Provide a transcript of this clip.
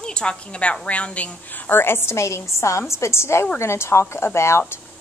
Talking about rounding or estimating sums, but today we're going to talk about